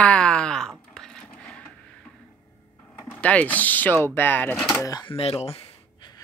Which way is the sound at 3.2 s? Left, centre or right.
Centre.